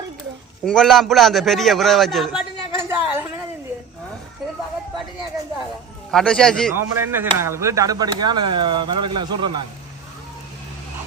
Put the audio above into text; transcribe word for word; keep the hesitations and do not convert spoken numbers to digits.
உங்கெல்லாம் போல அந்த பெரிய விரத வச்சது கடைசியாச்சு. நார்மலாக என்ன செய்யறாங்க, வீட்டு அடுப்படிக்கான மெலடிக்கெல்லாம் சொல்கிறோம் நாங்கள்.